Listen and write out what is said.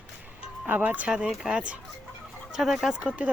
আবার ছাদের কাজ করতে।